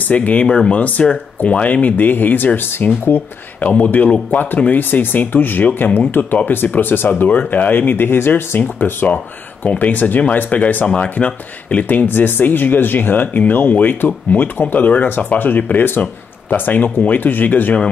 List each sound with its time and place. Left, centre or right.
0.1 s speech: left
7.2 s speech: left
10.9 s speech: left